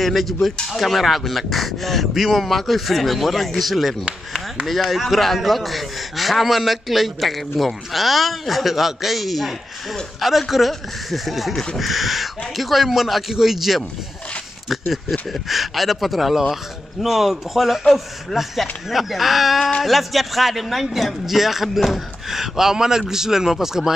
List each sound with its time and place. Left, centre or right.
0.0 s a man's voice: centre
4.0 s speech: centre
4.8 s a man's voice: centre